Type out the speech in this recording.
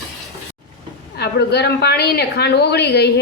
આપણું ગરમ પાણી ને ખાંડ ઓગળી ગઈ છે.